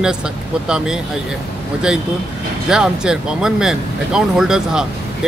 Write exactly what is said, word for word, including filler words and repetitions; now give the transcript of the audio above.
करता आमी म्हज्या हितून जे आमचे common man account holders आहा.